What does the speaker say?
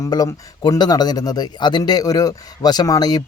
അമ്പലം കൊണ്ടു നടന്നിരുന്നത്. അതിന്റെ ഒരു വശമാണ് ഈ.